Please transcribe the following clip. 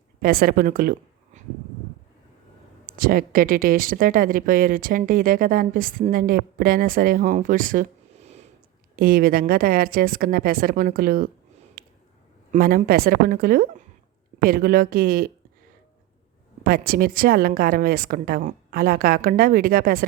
పెసర పునుకులు చక్కటి టేస్ట్ తోటి అదిరిపోయే రుచి అంటే ఇదే కదా అనిపిస్తుందండి. ఎప్పుడైనా సరే హోమ్ ఫుడ్స్ ఈ విధంగా తయారు చేసుకున్న పెసర పునుకులు, మనం పెసర పునుకులు పెరుగులోకి పచ్చిమిర్చి అల్లం కారం వేసుకుంటాము. అలా కాకుండా విడిగా పెసర